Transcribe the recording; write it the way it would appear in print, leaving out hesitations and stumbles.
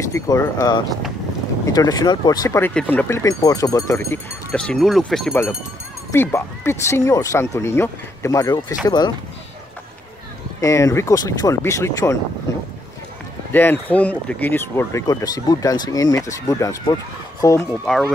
Or international port separated from the Philippine Ports of Authority, the Sinulog Festival of Viva Pit Señor Santo Niño, the mother of festival, and Rico's Lechon, Beach Lechon, you know. Then home of the Guinness World Record, the Cebu Dancing Inmates, the Cebu Dance Sports, home of Arwen.